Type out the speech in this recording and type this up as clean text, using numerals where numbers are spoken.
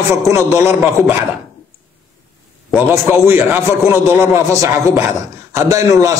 $4,000 baa ku baxda. Waa qofka ugu yar, $4,000 baa fasaxa ku baxda. Haddaynu.